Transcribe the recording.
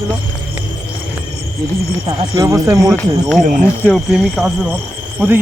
এদিকে দিকে তাকাচ্ছে। সে অবস্থায় মরেছে। ও খুঁজছে, ও প্রেমিক আসবে ভাব। ওদিকে।